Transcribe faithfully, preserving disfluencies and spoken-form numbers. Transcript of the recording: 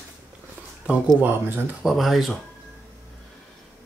Tuon kuvaamisen. Tämä on vähän iso.